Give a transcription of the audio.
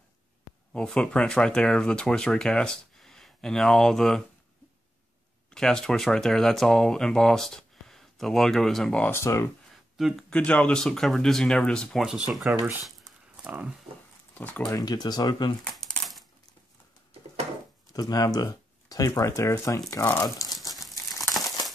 Little footprints right there of the Toy Story cast. And now all the cast Toy Story right there, that's all embossed. The logo is embossed. So good job with the slipcover. Disney never disappoints with slipcovers. Let's go ahead and get this open. Doesn't have the tape right there, thank God.